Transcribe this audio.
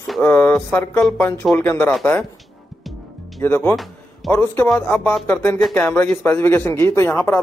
Circle punch hole के अंदर आता है, ये देखो। और उसके बाद अब बात करते हैं इनके कैमरा की स्पेसिफिकेशन की। तो यहाँ पर आप